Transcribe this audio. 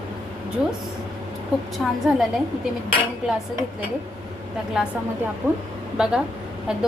Juice खूप छान झालेला आहे. इथे मी 2 ग्लास घेतलेले, त्या ग्लासामध्ये आपण बघा ह्या.